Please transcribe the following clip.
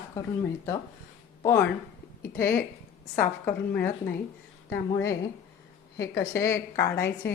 करून मिळतं, पण इथे साफ करून मिळत नाही. त्यामुळे हे कसे काढायचे.